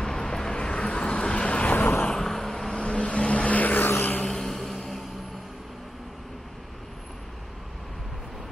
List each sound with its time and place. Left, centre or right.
0.0 s vehicle: centre
0.6 s vehicle: left
2.0 s vehicle: centre
2.7 s vehicle: left
3.5 s vehicle: left
4.2 s a sound: centre